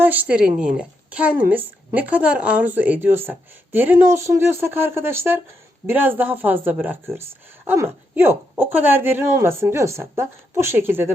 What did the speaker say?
Kumaş derinliğini kendimiz ne kadar arzu ediyorsak, derin olsun diyorsak arkadaşlar biraz daha fazla bırakıyoruz. Ama yok o kadar derin olmasın diyorsak da bu şekilde de.